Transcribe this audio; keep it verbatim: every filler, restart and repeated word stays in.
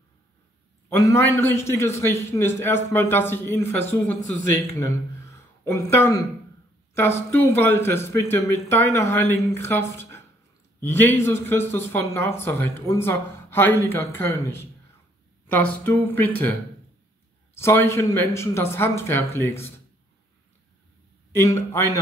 Und mein richtiges Richten ist erstmal, dass ich ihn versuche zu segnen. Und dann, dass du waltest bitte mit deiner heiligen Kraft, Jesus Christus von Nazareth, unser heiliger König, dass du bitte solchen Menschen das Handwerk legst, in einer